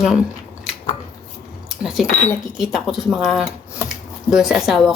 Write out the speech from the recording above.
Kasi nakikita ko to sa mga doon sa asawa.